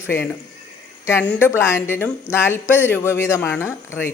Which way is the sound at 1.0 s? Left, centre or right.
Centre.